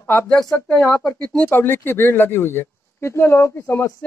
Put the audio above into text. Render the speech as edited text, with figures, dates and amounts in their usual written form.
आप देख सकते हैं यहाँ पर कितनी पब्लिक की भीड़ लगी हुई है, कितने लोगों की समस्या।